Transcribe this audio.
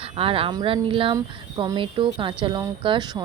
আর আমরা নিলাম টমেটো, কাঁচা লঙ্কা।